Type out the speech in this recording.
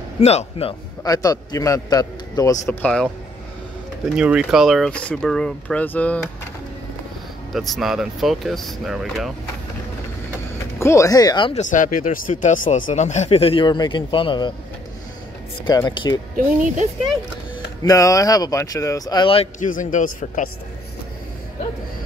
No, no. I thought you meant that was the pile. The new recolor of Subaru Impreza. That's not in focus. There we go. Cool. Hey, I'm just happy there's two Teslas, and I'm happy that you were making fun of it. It's kind of cute. Do we need this guy? No, I have a bunch of those. I like using those for custom. Okay.